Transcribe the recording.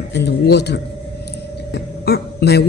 And water. My.